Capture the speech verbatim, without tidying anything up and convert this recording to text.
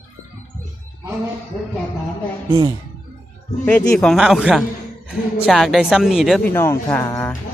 นี่ เวทีของเฮาค่ะ ฉากได้ซ้ำนี่เด้อพี่น้องค่ะ